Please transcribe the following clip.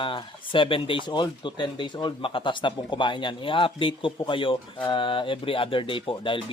7 days old to 10 days old, makatas na pong kumain yan. I-update ko po kayo every other day po dahil